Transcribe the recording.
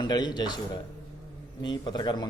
मंडळी, जय शिवराय. मी पत्रकार.